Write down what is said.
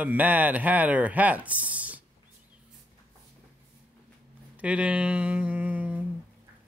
Mad Hatter hats. Ta-da.